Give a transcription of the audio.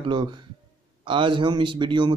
लोग, आज हम इस वीडियो में।